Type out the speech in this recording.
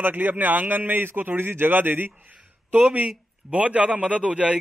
रख लिया, अपने आंगन में इसको थोड़ी सी जगह दे दी, तो भी बहुत ज़्यादा मदद हो जाएगी।